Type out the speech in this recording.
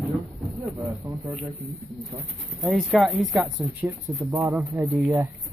You have a phone charger I can use in your car? He's got some chips at the bottom. I do, yeah.